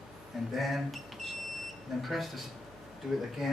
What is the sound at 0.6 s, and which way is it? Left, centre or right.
Speech, centre.